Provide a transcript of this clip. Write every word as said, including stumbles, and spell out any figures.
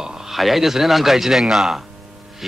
早いですね、なんか一年が。